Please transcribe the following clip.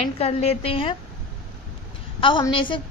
कर लेते हैं। अब हमने इसे